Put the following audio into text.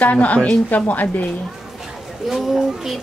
Kano ang income mo a day? Yung kita.